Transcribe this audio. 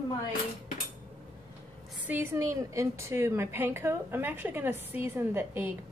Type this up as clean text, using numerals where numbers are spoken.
My seasoning into my panko. I'm actually going to season the egg.